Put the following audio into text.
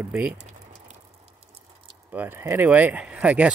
Be. But anyway, I guess.